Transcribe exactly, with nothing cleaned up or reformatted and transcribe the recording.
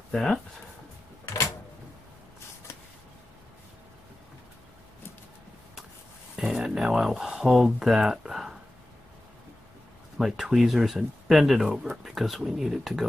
That. And now I'll hold that with my tweezers and bend it over because we need it to go.